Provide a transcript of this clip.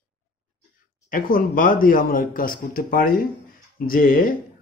এখন বা দিয়ে আমরা কাজ করতে পারি যে।